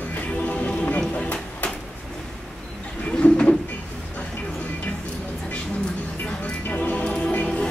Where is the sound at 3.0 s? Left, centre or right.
Left.